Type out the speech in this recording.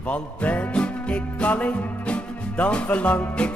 Want ben ik alleen, dan verlang ik.